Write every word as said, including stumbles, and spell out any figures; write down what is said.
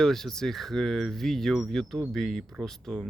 Оцих е, відео в Ютубі і просто.